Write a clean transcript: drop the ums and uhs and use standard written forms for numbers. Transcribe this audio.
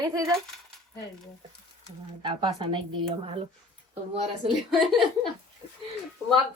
નહીં થઈ જાય? હા, તો આ પાછા નાખી દેવી આમાં. હાલો, તો મારા શું લેવાના. માપ.